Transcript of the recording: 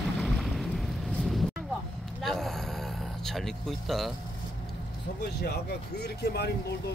야, 잘 익고 있다. 성건 씨 아까 그렇게 많이 놀던.